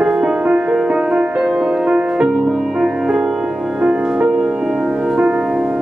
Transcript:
(no speech)